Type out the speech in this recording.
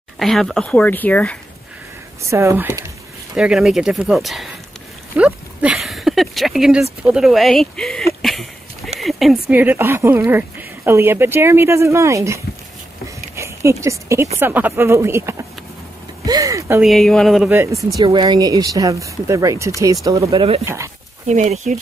I have a horde here, so they're gonna make it difficult. Whoop! Dragon just pulled it away and smeared it all over Aaliyah, but Jeremy doesn't mind. He just ate some off of Aaliyah. Aaliyah, you want a little bit? Since you're wearing it, you should have the right to taste a little bit of it. He made a huge